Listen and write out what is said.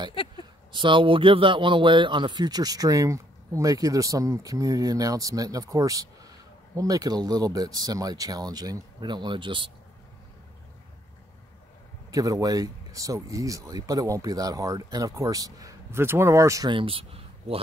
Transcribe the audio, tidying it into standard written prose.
So we'll give that one away on a future stream. We'll make either some community announcement, and of course, we'll make it a little bit semi-challenging. We don't want to just give it away so easily, but it won't be that hard. And of course, if it's one of our streams, we'll